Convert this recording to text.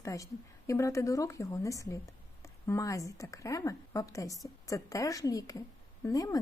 Небезпечним і брати до рук його не слід. Мазі та креми в аптечці – це теж ліки. Ними